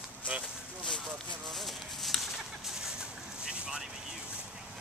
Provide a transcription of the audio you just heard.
Huh? You don't need about 10 run in. Anybody but you.